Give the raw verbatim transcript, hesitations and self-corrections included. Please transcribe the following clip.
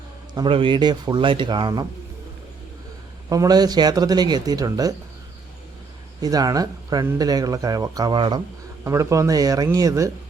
നമ്മുടെ വീഡിയോ ഫുള്ളായിട്ട് കാണണം. അപ്പോൾ നമ്മൾ ക്ഷേത്രത്തിലേക്ക് എത്തിയിട്ടുണ്ട്. ഇതാണ് ഫ്രണ്ടിലേക്കുള്ള കവാടം. നമ്മളിപ്പോൾ വന്ന് ഇറങ്ങിയത്.